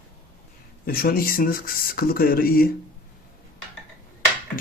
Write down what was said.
Şu an ikisinde sıkılık ayarı iyi.